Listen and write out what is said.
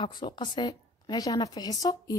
Kusoo qasee meeshaana fixiso.